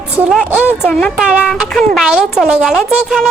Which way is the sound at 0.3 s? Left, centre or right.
Centre.